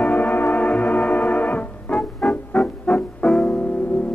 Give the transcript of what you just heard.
(no speech)